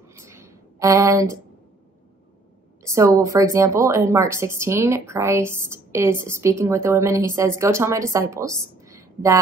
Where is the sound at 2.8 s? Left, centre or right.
Centre.